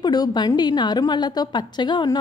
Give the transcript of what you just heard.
ఇప్పుడు బండి నారుమళ్లతో పచ్చగా ఉన్న